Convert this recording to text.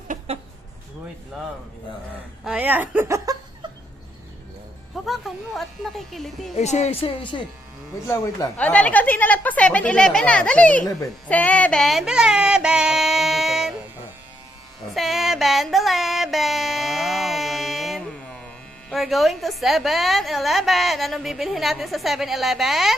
Wait lang. Ayan. Ayan. Hawakan mo at nakikiliti. Eh, si. Wait lang, wait lang. Oh, dali, konti na lang pa 7-Eleven na. Dali! 7-Eleven. 7-Eleven! 7-Eleven! Wow, galing. Oh. We're going to 7-Eleven. Anong bibilhin natin sa 7-Eleven?